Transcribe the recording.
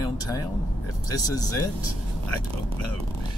Downtown, if this is it, I don't know.